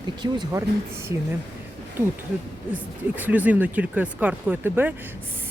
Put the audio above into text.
Такі ось гарні ціни. Тут ексклюзивно тільки з карткою АТБ.